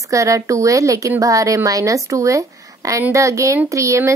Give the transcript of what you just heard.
करा 2a, लेकिन बाहर है -2a, and again 3a में।